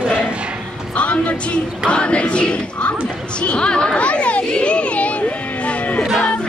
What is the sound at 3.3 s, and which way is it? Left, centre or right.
Children playing, left.